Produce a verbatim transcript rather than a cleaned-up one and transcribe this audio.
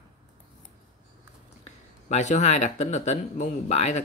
Bài số hai đặc tính là tính bốn mươi bảy ta.